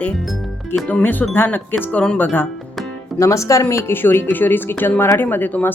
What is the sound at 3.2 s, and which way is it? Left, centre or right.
Music, left.